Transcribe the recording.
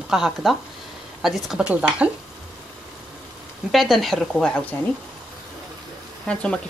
تبقى هكذا، غادي تقبط لداخل. من بعد نحركوها عاوتاني. ها نتوما.